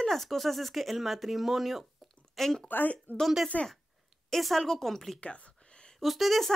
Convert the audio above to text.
Las cosas es que el matrimonio, donde sea, es algo complicado. Ustedes